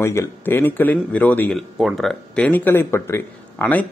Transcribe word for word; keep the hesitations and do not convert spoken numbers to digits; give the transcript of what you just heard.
நோய்கள், தேனீக்களின் விரோதிகள் போன்ற தேனீக்களை பற்றி அனைத்து.